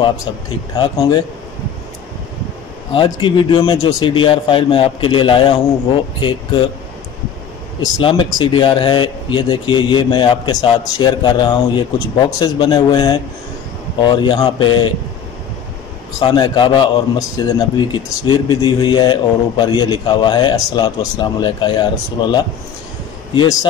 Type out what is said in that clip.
आप सब ठीक ठाक होंगे। आज की वीडियो में जो CDR file मैं आपके लिए लाया हूँ वो एक इस्लामिक CDR है। ये देखिए, ये मैं आपके साथ शेयर कर रहा हूँ। ये कुछ बॉक्सेस बने हुए हैं और यहाँ पे खाना काबा और मस्जिद नबवी की तस्वीर भी दी हुई है और ऊपर ये लिखा हुआ है अस्सलातु वस्सलामु अलैका या रसूल अल्लाह। ये सब।